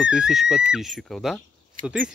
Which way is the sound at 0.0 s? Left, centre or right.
Centre.